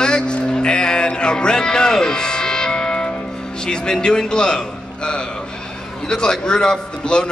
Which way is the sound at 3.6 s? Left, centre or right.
Centre.